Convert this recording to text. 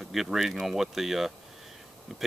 Good reading on what the